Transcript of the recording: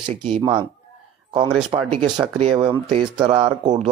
की मांग। कांग्रेस पार्टी के सक्रिय एवं तेज तरार कोटद्वार।